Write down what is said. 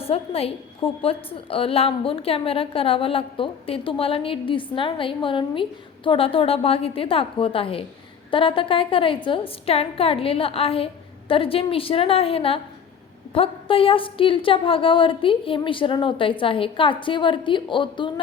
दिसत नाही, खूपच लांबून कॅमेरा करावा लागतो, ते तुम्हाला नीट दिसणार नाही, म्हणून मी थोडा थोडा भाग इथे दाखवत आहे. तर आता काय करायचं, स्टँड काढलेलं आहे, तर जे मिश्रण आहे ना, फक्त या स्टीलच्या भागावरती हे मिश्रण ओतायचं आहे, काचेवरती ओतू.